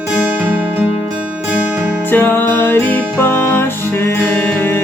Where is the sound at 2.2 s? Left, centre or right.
Left.